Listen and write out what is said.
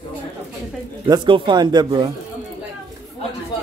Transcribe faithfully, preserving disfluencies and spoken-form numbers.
Let's go find Deborah.